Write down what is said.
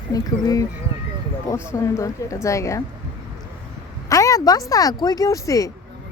খুবই পছন্দ একটা জায়গা। আয়াত বাস্তা কই কি উঠছে?